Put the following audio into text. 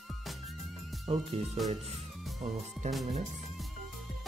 Okay, so it's almost 10 minutes.